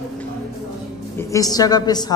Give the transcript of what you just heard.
इस जगह पे।